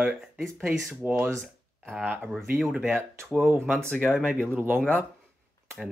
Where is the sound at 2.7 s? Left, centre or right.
Centre.